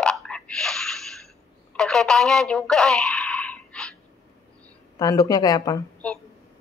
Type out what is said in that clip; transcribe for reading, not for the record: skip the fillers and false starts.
Ada keretanya juga eh. Tanduknya kayak apa?